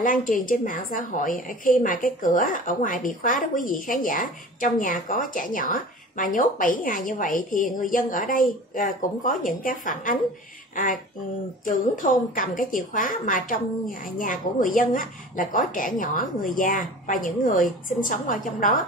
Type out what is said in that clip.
Lan truyền trên mạng xã hội khi mà cái cửa ở ngoài bị khóa đó quý vị khán giả, trong nhà có trẻ nhỏ mà nhốt 7 ngày như vậy thì người dân ở đây cũng có những cái phản ánh. Trưởng thôn cầm cái chìa khóa mà trong nhà của người dân á, là có trẻ nhỏ, người già và những người sinh sống ở trong đó.